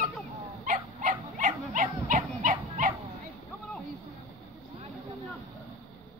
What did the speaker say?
(no speech)